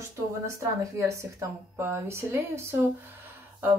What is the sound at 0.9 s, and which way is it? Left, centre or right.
A woman's voice, right.